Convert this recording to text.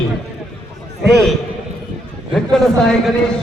Shri Venkata Sai Ganesh.